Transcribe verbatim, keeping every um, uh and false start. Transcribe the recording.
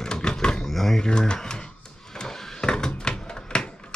Get the igniter.